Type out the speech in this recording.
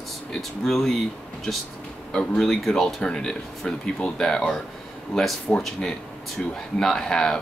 It's really just a really good alternative for the people that are less fortunate to not have.